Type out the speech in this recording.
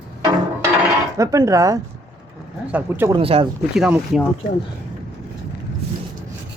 வெப்பன்றா sir, குச்சை கொடுங்க sir, குச்சி தான் முக்கியம்.